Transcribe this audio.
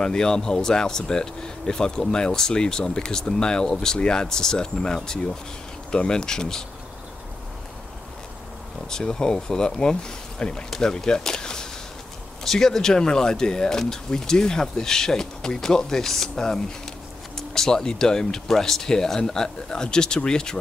Around the armholes out a bit if I've got mail sleeves on, because the mail obviously adds a certain amount to your dimensions. Can't see the hole for that one. Anyway, there we go. So you get the general idea, and we do have this shape. We've got this slightly domed breast here, and just to reiterate,